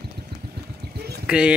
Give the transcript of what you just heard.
Okay.